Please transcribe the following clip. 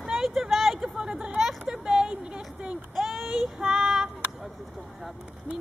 Meter wijken voor het rechterbeen richting E, H.